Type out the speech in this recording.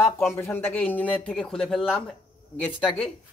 কম্প্রেশনটাকে ইঞ্জিনের থেকে খুলে ফেললাম গেজটাকে।